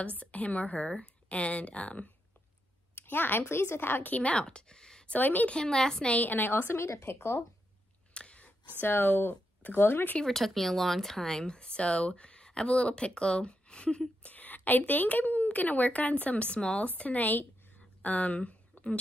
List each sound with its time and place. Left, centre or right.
0.1 s speech: left
2.9 s a woman's voice: left; by 5.0 s centre
5.0 s a woman's voice: left
5.5 s speech: centre
6.0 s a woman's voice: left
6.9 s speech: left
8.1 s whispering: left
8.8 s speech: left
10.2 s speech: centre
14.3 s a woman's voice: left